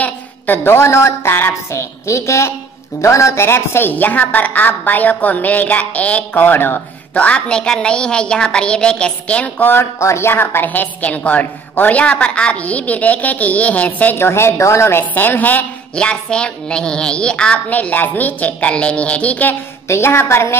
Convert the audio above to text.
तो दोनों तरफ से, ठीक है, दोनों तरफ से यहाँ पर आप भाइयों को मिलेगा एक कोड। तो आपने करना ही है, यहाँ पर ये देखे स्कैन कोड और यहाँ पर है स्कैन कोड, और यहाँ पर आप ये भी देखें कि ये हैंडसेट जो है दोनों में सेम है या सेम नहीं है, ये आपने लाजमी चेक कर लेनी है, ठीक है। तो यहाँ पर मैं